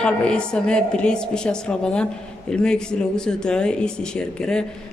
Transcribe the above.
Walba ii samee, please. Bishaas Ramadaan ilmahaygiisi loogu soo duceeyo, iisii share garee.